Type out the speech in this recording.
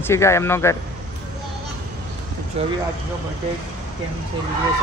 છે કે એમનો ઘર. જોઈએ આજનો બર્થડે કેમ સેલિબ્રેશન.